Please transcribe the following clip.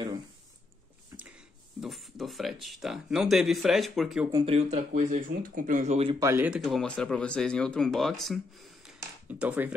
Do frete, tá? Não teve frete porque eu comprei outra coisa junto, comprei um jogo de palheta que eu vou mostrar pra vocês em outro unboxing. Então foi